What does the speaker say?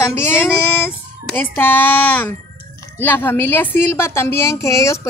También está la familia Silva también, que ellos pues